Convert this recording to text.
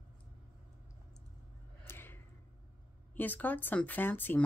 He's got some fancy